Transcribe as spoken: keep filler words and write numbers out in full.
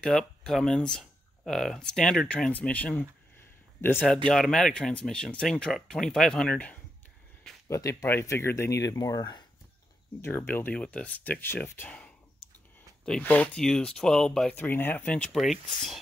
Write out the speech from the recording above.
Pickup Cummins, uh, standard transmission. This had the automatic transmission, same truck, twenty-five hundred, but they probably figured they needed more durability with the stick shift. They both use twelve by three and a half inch brakes.